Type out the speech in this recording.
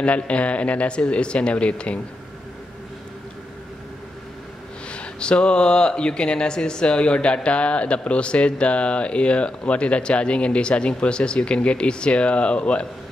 Analysis each and everything. So you can analyze your data, the process, the what is the charging and discharging process. You can get each.